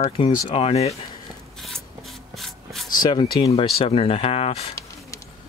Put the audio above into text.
Markings on it, 17 by 7.5.